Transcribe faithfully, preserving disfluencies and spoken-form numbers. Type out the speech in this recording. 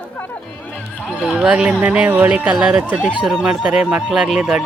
ನೋಡಿ, ಇವಾಗ್ಲಿಂದನೇ ಹೋಳಿ ಕಲರ್ ಹಚ್ಚೋದಕ್ಕೆ ಶುರು ಮಾಡ್ತಾರೆ ಮಕ್ಕಳಾಗ್ಲಿ ದೊಡ್ಡ.